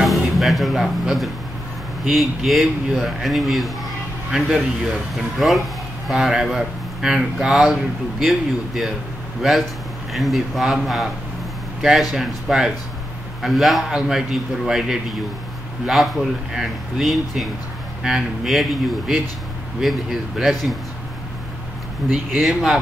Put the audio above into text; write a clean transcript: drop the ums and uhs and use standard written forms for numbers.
Of the Battle of Badr, He gave your enemies under your control forever and caused to give you their wealth in the form of cash and spoils. Allah Almighty provided you lawful and clean things and made you rich with His blessings. The aim of